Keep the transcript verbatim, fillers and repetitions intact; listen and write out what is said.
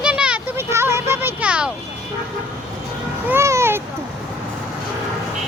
না, তুমি খাও, এভাবেই খাও। এই তো।